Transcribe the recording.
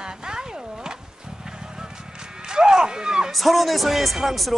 설원에서의 사랑스러운.